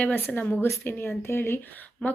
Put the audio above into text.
ಸಿಲೆಬಸ್ಸನ್ನು ಮುಗಿಸ್ತೀನಿ ಅಂಥೇಳಿ.